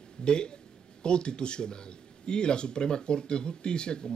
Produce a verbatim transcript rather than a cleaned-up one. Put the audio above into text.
De constitucional. Y la Suprema Corte de Justicia, como